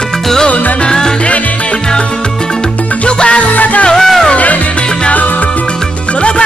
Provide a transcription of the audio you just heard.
O nana. Chukwu ahụ ya ka o. Sọlọba.